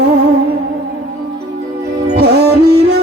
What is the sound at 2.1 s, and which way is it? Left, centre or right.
Music, right.